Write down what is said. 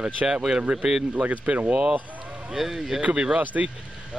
Have a chat. We're going to rip in like it's been a while. Yeah. It could be rusty.